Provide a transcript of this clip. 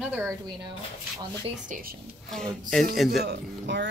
Another Arduino on the base station. And the